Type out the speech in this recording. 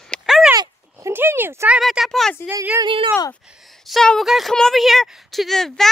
Alright, continue. Sorry about that pause. You don't even know of. So we're going to come over here to the